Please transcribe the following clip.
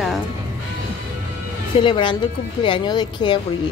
Celebrando el cumpleaños de Kerry.